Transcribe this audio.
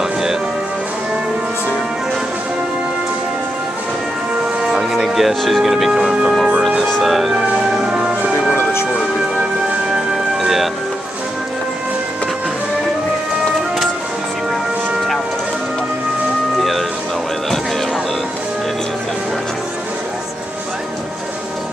Yet. I'm gonna guess she's gonna be coming from over on this side. She'll be one of the shorter people. Yeah. Yeah, there's no way that I'd be able to get anything from her.